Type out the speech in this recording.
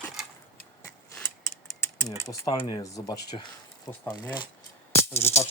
Nie, to stal nie jest, zobaczcie. To stal nie jest. Także patrzcie.